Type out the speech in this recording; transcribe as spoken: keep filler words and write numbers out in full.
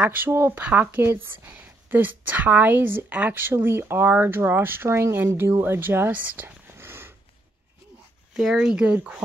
Actual pockets, the ties actually are drawstring and do adjust. Very good quality.